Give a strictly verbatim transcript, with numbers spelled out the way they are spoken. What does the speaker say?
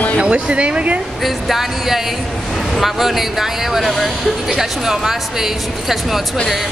And what's your name again? It's Donnie A. My real name, Donnie A, whatever. You can catch me on MySpace. You can catch me on Twitter.